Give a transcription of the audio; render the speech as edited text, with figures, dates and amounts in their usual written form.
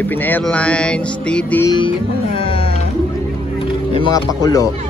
Philippine Airlines, TD, may mga pakulo.